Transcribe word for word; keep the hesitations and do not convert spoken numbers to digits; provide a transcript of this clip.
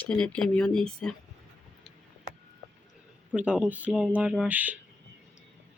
Denetlemiyor, neyse. Burada Onslow'lar var.